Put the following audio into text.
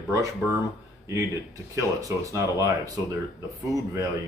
Brush berm, you need to kill it so it's not alive. So the food value.